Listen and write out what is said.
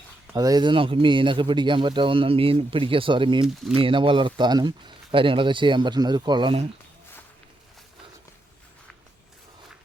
അതായത് നമുക്ക് മീനൊക്കെ പിടിക്കാൻ പറ്റാവുന്ന, മീൻ പിടിക്കുക, സോറി, മീനെ വളർത്താനും കാര്യങ്ങളൊക്കെ ചെയ്യാൻ പറ്റുന്ന ഒരു കുളമാണ്.